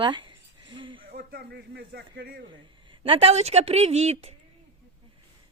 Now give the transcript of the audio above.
Ну, отам же ж ми закрили. Наталочка, привіт.